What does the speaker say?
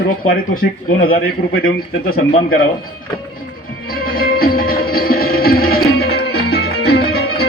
रोख पारितोषिक 2001 रुपये देऊन त्यांचा सन्मान करावा.